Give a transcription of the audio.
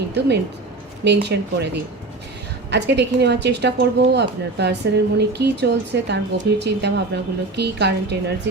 কিন্তু মেনশন করে দিন। আজকে দেখে নেওয়ার চেষ্টা করব আপনার পার্সনের মনে কী চলছে, তার গভীর চিন্তা ভাবনাগুলো কী, কারেন্ট এনার্জি।